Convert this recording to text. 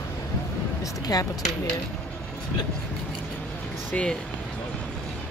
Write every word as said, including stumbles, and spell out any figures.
It's the Capitol here. You can see it.